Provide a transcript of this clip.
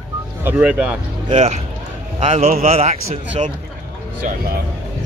I'll be right back. Yeah. I love that accent, son. Sorry, Bob.